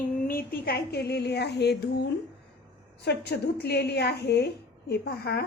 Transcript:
मेथी काय केलेली आहे, धुवून स्वच्छ धुतलेली आहे. हे पहा.